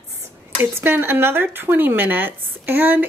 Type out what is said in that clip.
It's been another 20 minutes and